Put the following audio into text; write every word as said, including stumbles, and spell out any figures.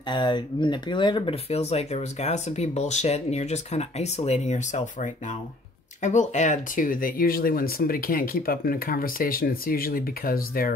a manipulator, but it feels like there was gossipy bullshit and you're just kind of isolating yourself right now. I will add, too, that usually when somebody can't keep up in a conversation, it's usually because they're